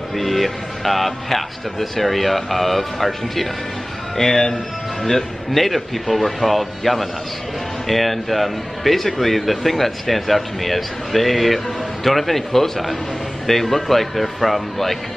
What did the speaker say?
The past of this area of Argentina. And the native people were called Yamanas. And basically the thing that stands out to me is they don't have any clothes on. They look like they're from like